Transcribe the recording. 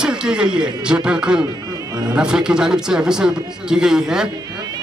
की गई है। जी बिल्कुल, रेफरी की जानिब से विसल की गई है।